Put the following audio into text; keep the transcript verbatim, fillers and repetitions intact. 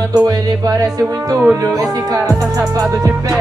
Ele parece um entulho, esse cara tá chapado de pé.